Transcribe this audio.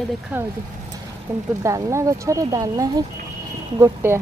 ଦେଖାହେଉଛି, କିନ୍ତୁ ଦାନା ଗଛରେ ଦାନା ହିଁ ଗୋଟେ।